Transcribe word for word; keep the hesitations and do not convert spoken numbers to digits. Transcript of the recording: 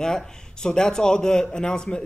That. So that's all the announcement.